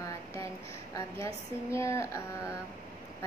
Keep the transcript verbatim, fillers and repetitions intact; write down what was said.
Dan uh, biasanya uh,